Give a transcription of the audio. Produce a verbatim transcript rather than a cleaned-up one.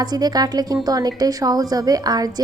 কাঁচি দিয়ে কাটলে কিন্তু অনেকটাই সহজ হবে। আর যে